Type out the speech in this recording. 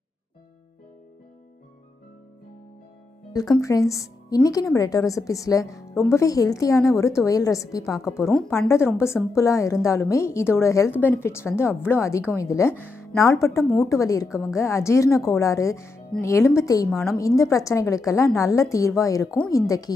Welcome friends, இன்றைக்கி நம்ம ரெட்டோ ரெசிபிஸில் ரொம்பவே ஹெல்த்தியான ஒரு துவையல் ரெசிபி பார்க்க போகிறோம். பண்ணுறது ரொம்ப சிம்பிளாக இருந்தாலுமே இதோட ஹெல்த் பெனிஃபிட்ஸ் வந்து அவ்வளோ அதிகம். இதில் நாள்பட்ட மூட்டு வலி இருக்கவங்க, அஜீரண கோளாறு, எலும்பு தேய்மானம், இந்த பிரச்சனைகளுக்கெல்லாம் நல்ல தீர்வாக இருக்கும் இந்த கீரை.